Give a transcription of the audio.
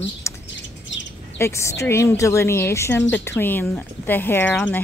Extreme delineation between the hair on the